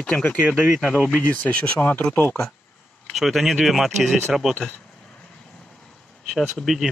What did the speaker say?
Перед тем, как ее давить, надо убедиться еще, что она трутовка. Что это не две матки здесь работают. Сейчас убедим.